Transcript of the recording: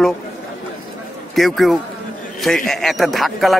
কেউ কেউ সেই একটা ধাক্কা।